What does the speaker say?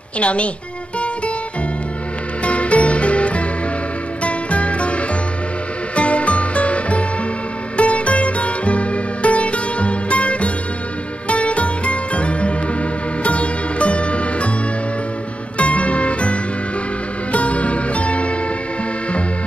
You know me.